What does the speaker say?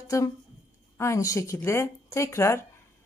Aynı şekilde tekrar.